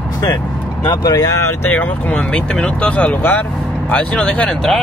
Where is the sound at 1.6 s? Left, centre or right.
Centre.